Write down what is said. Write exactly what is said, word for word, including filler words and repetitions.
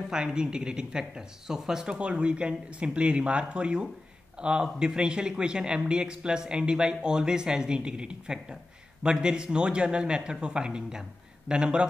Find the integrating factors. So first of all, we can simply remark for you, uh, differential equation M D x plus N D y always has the integrating factor, but there is no general method for finding them. The number of